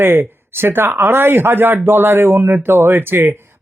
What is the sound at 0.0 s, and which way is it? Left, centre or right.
Speech, right.